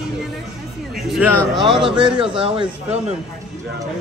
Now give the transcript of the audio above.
Yeah, all the videos I always film him.